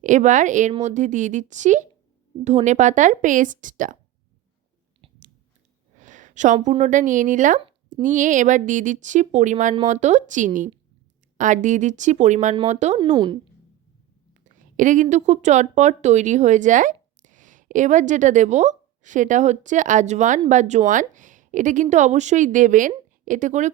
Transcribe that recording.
এবার এর মধ্যে দিয়ে দিচ্ছি ধনে পাতার পেস্টটা। সম্পূর্ণটা নিয়ে নিলাম। নিয়ে এবার দিয়ে দিচ্ছি পরিমাণ মতো চিনি আর দিয়ে দিচ্ছি পরিমাণ মতো নুন। এটা কিন্তু খুব চটপট তৈরি হয়ে যায়। এবার যেটা দেব সেটা হচ্ছে আজওয়ান বা জোয়ান। এটা কিন্তু অবশ্যই দেবেন, এতে করে।